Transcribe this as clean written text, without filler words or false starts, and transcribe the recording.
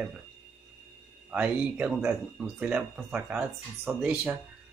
Aí o que acontece? Você leva para sua casa, só deixa.